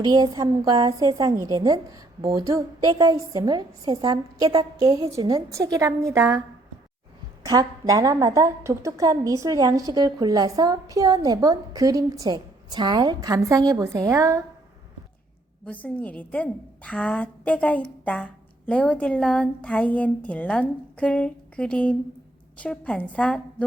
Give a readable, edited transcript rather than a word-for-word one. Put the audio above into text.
우리의 삶과 세상 일에는 모두 때가 있음을 새삼 깨닫게 해주는 책이랍니다. 각 나라마다 독특한 미술 양식을 골라서 표현해본 그림책 잘 감상해보세요. 무슨 일이든 다 때가 있다. 레오 딜런, 다이앤 딜런, 글, 그림, 출판사.